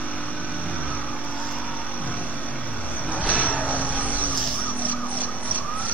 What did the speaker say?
(no speech)